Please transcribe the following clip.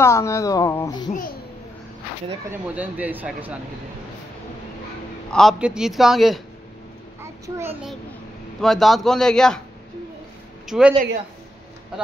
आने दो। ये देखो जी, मुझे नहीं दे साइकिल चलाने के लिए। आपके तीत कहाँ गए? चूहे ले गए। तुम्हारे दांत कौन ले गया? चूहे ले गया।